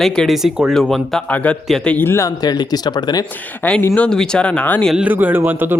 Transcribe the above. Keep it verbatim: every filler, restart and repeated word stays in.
ಕೆಡಿಸಿಕೊಳ್ಳುವಂಥ ಅಗತ್ಯತೆ ಇಲ್ಲ ಅಂತ ಹೇಳಲಿಕ್ಕೆ ಇಷ್ಟಪಡ್ತೇನೆ. ಆ್ಯಂಡ್ ಇನ್ನೊಂದು ವಿಚಾರ ನಾನು ಎಲ್ರಿಗೂ ಹೇಳುವಂಥದ್ದು.